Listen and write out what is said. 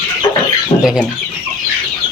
দেখেন।